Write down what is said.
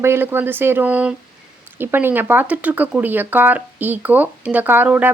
மொபைலுக்கு வந்து சேரும். இப்போ நீங்கள் பார்த்துட்ருக்கக்கூடிய கார் ஈகோ. இந்த காரோட